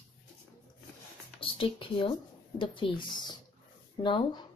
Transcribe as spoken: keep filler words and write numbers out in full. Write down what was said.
Stick here the face. Now.